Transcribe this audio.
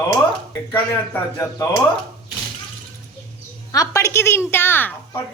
ఎక్కడే అంత చేస్తావు? అప్పటికి తింటా. అప్పటికి.